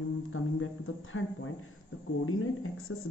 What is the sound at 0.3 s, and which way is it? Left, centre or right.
Speech, left.